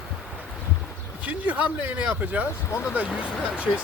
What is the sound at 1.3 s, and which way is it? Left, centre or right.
A man's voice, right.